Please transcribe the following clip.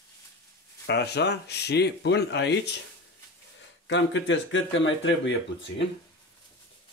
Așa, și pun aici cam câte, cred că mai trebuie puțin.